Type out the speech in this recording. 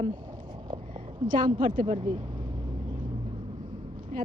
জাম পারতে পারবি।